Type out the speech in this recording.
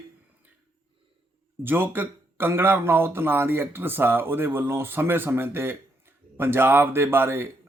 جو کہ کنگنا رناوت ناں دی ایکٹریس آ، اوہدے ولوں سمیں سمیں تے پنجاب دے بارے۔